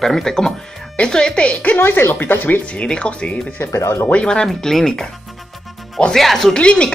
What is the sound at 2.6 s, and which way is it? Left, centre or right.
Speech, left.